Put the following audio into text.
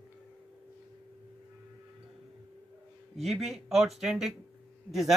ये भी outstanding design.